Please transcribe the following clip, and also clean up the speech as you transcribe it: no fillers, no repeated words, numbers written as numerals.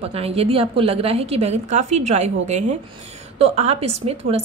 पकाएं। यदि आपको लग रहा है कि बैगन काफ़ी ड्राई हो गए हैं तो आप इसमें थोड़ा